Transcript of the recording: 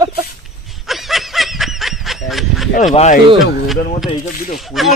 ও ভাই, এইসব রোদের মধ্যে এইসব ভিডিও।